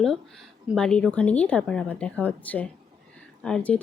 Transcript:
বাড়ির ওখানে গিয়ে তারপর আবার দেখা হচ্ছে। আর যেহেতু।